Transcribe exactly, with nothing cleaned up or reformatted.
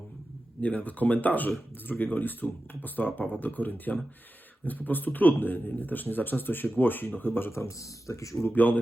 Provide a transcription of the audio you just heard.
nie wiem, komentarzy z drugiego listu apostoła Pawła do Koryntian. Jest po prostu trudny, nie, nie, też nie za często się głosi, no chyba że tam z jakichś ulubionych.